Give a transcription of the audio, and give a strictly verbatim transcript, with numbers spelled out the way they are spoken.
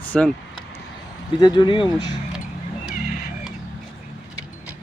Sen bir de dönüyormuş.